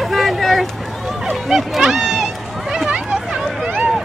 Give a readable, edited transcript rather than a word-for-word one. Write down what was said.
Commanders. Thank you. Say hi, Miss Helper.